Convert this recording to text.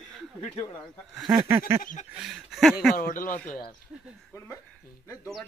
Video बनाऊंगा। एक बार hotel बात हो यार। कौन मैं? नहीं, दो बार।